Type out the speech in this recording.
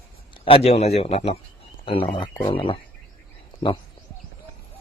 আর যেও না, যেও না, না না, রাগ করো না, না না।